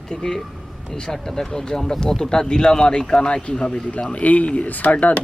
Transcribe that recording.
থেকে এই সারটা দেখো যে আমরা কতটা দিলাম আর এই কানায় কিভাবে দিলাম। এই সারটা।